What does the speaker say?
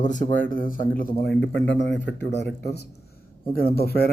Diversified सांगितलं तुम्हाला, independent आणि effective directors, okay. नंतर फेअर.